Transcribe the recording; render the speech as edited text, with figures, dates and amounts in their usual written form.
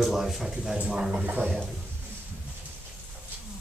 Life. I could die tomorrow and I'd be quite happy.